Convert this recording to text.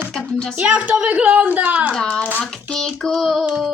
Tymczasem. Jak to wygląda? Galaktiku.